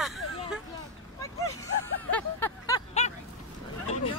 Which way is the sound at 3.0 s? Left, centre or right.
Left.